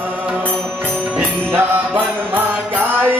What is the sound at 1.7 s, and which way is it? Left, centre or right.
Mantra, right.